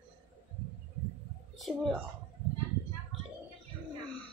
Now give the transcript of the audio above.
吃不了。